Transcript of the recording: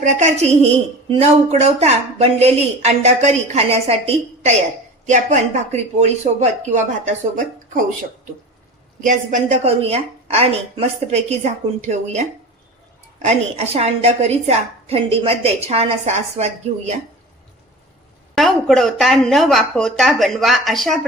प्रकारची ही न उकडवता बनलेली अंडा करी खाण्यासाठी तयार. ती आपण भाकरी पोळी सोबत किंवा भातासोबत खाऊ शकतो. गॅस बंद करूया आणि मस्तपैकी झाकून ठेवूया आणि अशा अंडा करीचा थंडीमध्ये छान असा आस्वाद घेऊया. न उकडवता न वाफवता बनवा अशा.